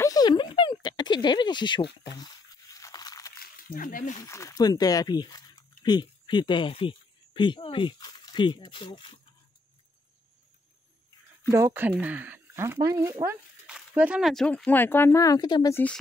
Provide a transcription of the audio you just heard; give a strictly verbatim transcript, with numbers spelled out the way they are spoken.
ไอ้ที่มันมันอาทิตย์ใดมันจะสิสุกกัน อันใดมันสิสุก เพิ่นแต่พี่ พี่ พี่แต่พี่ พี่ พี่ พี่ ดกขนาดเอามาอีกวะเพื่อท่านนั้นสุกหน่วยก่อนมาคือจังเป็นสี